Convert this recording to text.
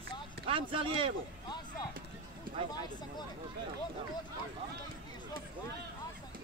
Hamza lijevo. Ajde, ajde.